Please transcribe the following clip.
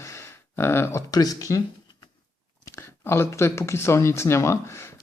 odpryski, ale tutaj póki co nic nie ma.